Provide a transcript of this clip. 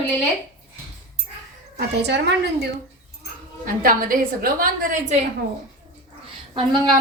ठेवलेले आहेत. आता याच्यावर मांडून देऊ. आणि त्यामध्ये हे सगळं वाण भरायचंय. हो, आणि मग.